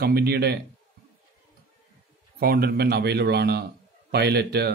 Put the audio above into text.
കമ്പനിയുടെ fountain pen available ആണ്. Pilot,